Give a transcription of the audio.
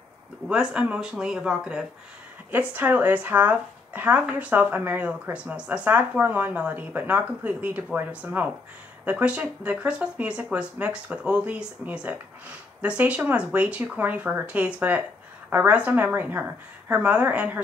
Was emotionally evocative. Its title is Have Yourself a Merry Little Christmas, a sad forlorn melody, but not completely devoid of some hope. The Christmas music was mixed with oldies music. The station was way too corny for her taste, but it aroused a memory in her. Her mother and her